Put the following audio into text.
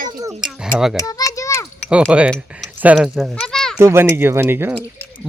હા, વગાડ. ઓય, સરસ સરસ, તું બની ગયો, બની ગયો.